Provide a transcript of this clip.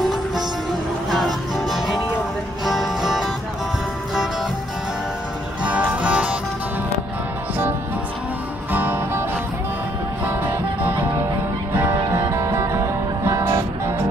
Any of the.